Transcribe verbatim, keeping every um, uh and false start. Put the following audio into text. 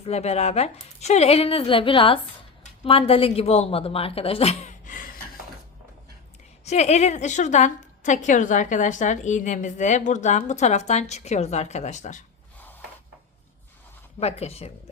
Beraber şöyle elinizle biraz mandalin gibi olmadım arkadaşlar. Şimdi elin şuradan takıyoruz arkadaşlar iğnemizi. Buradan bu taraftan çıkıyoruz arkadaşlar. Bakın şimdi.